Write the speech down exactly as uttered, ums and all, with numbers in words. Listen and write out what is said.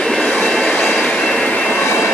(no speech)